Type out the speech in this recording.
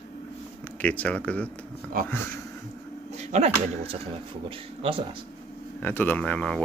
Két cella között. Akkor. A 48-at, ha megfogod. Az az. Hát tudom, mert már.